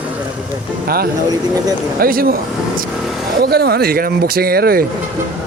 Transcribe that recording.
Ha? Ulitin niya, sir. Ayusin mo. Huwag ka naman, hindi ka naman boksingero eh.